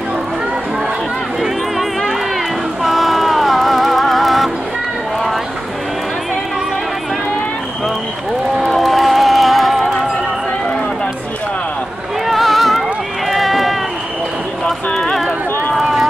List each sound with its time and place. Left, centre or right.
1.4 s run: centre
2.8 s music: centre
8.6 s music: centre
12.3 s a sound: centre
13.3 s run: centre
15.0 s a sound: centre
15.8 s run: centre